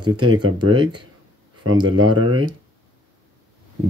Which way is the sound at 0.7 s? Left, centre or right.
Centre.